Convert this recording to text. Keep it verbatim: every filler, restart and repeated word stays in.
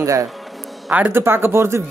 அடுத்து பார்க்க போகிறது.